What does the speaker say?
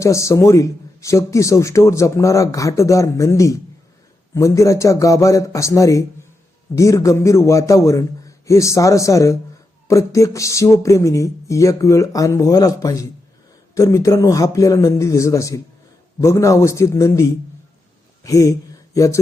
समोरील शक्तिसौष्ठव जपणारा घाटदार नंदी, मंदिराच्या गाभाऱ्यात असणारे धीर गंभीर वातावरण, हे सारं सारं प्रत्येक शिवप्रेमीने एक वेळ अनुभवायलाच पाहिजे. तर मित्रांनो, हा आपल्याला नंदी दिसत असेल, भग्न अवस्थेत नंदी हे याचं.